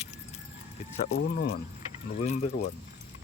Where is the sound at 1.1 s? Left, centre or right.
Left.